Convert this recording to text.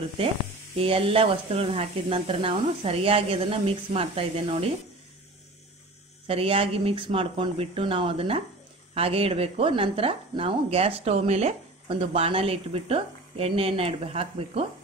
ಈ ಎಲ್ಲ ವಸ್ತುಗಳನ್ನ ಹಾಕಿದ ನಂತರ ನಾವು ಸರಿಯಾಗಿ ಅದನ್ನು ಮಿಕ್ಸ್ ಮಾಡ್ತಾ ಇದ್ದೆ ನೋಡಿ. ಸರಿಯಾಗಿ ಮಿಕ್ಸ್ ಮಾಡ್ಕೊಂಡು ಬಿಟ್ಟು ನಾವು ಅದನ್ನು ಹಾಗೆ ಇಡಬೇಕು. ನಂತರ ನಾವು ಗ್ಯಾಸ್ ಸ್ಟವ್ ಮೇಲೆ ಒಂದು ಬಾಣಲೆ ಇಟ್ಬಿಟ್ಟು ಎಣ್ಣೆಯನ್ನು ಹಾಕಬೇಕು.